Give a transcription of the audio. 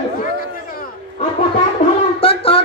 अब बता भला। त का।